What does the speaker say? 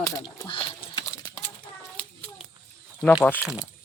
না, পারছে না।